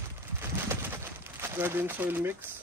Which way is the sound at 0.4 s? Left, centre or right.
Centre.